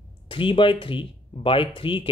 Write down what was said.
3 by 3 by 3